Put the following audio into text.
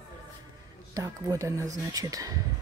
Так, вот она, значит.